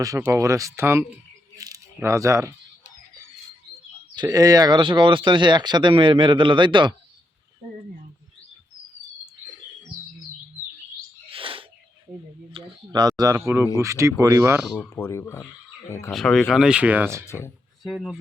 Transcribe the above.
কবরস্থান রাজার। এই 1100 কবরস্থানে সে একসাথে মেরে দিল, তাই তো? রাজার পুরো গোষ্ঠী পরিবার পুরো পরিবার সব এখানেই শুয়ে আছে।